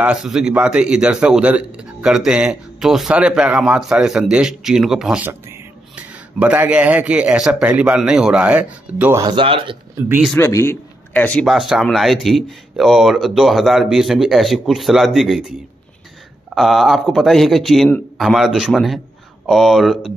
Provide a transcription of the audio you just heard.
जासूसी की बातें इधर से उधर करते हैं, तो सारे पैगामात, सारे संदेश चीन को पहुंच सकते हैं। बताया गया है कि ऐसा पहली बार नहीं हो रहा है। 2020 में भी ऐसी बात सामने आई थी और 2020 में भी ऐसी कुछ सलाह दी गई थी। आपको पता ही है कि चीन हमारा दुश्मन है और।